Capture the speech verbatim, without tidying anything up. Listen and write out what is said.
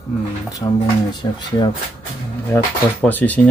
Hmm, sambung nih, siap-siap. Lihat posisinya.